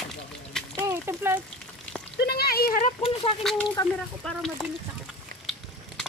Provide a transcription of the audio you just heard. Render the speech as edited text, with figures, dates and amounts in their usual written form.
Eh, timpla. Ito na nga, iharap ko na sa akin yung camera ko para mabilis ako.